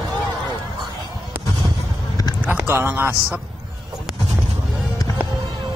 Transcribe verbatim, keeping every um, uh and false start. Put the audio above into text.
Ah, kalang asap.